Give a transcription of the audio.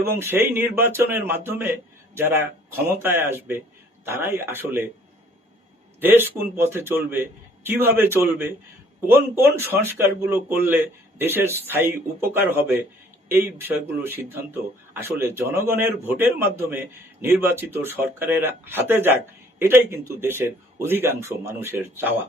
এবং সেই নির্বাচনের মাধ্যমে যারা ক্ষমতায় আসবে তারাই আসলে দেশ কোন পথে চলবে, কিভাবে চলবে, কোন কোন সংস্কারগুলো করলে দেশের স্থায়ী উপকার হবে, এই বিষয়গুলোর সিদ্ধান্ত আসলে জনগণের ভোটের মাধ্যমে নির্বাচিত সরকারের হাতে যাক, এটাই কিন্তু দেশের অধিকাংশ মানুষের চাওয়া।